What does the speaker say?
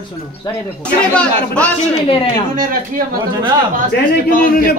सुनो सर, ये देखो, बात नहीं ले रहे हैं। इन्होंने रखी है, मतलब उसके पास। पहले क्यों नहीं इन्होंने?